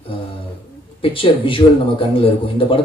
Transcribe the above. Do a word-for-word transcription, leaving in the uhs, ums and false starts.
Picture visual நம்ம கண்ணில் இருக்கும். இந்த படத்தை.